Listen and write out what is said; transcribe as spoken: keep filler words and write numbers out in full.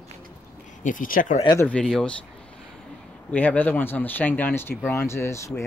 If you check our other videos, we have other ones on the Shang Dynasty bronzes. We